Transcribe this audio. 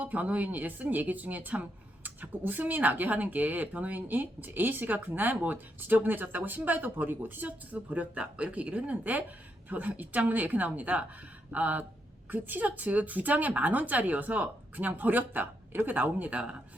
변호인이 쓴 얘기 중에 참 자꾸 웃음이 나게 하는 게, 변호인이 이제 A씨가 그날 뭐 지저분해졌다고 신발도 버리고 티셔츠도 버렸다 뭐 이렇게 얘기를 했는데 입장문에 이렇게 나옵니다. 아, 그 티셔츠 두 장에 10,000원짜리여서 그냥 버렸다 이렇게 나옵니다.